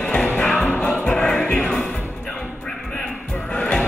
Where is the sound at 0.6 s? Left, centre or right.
Left.